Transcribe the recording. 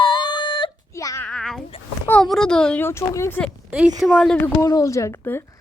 Ya. Ama burada çok yüksek ihtimalle bir gol olacaktı.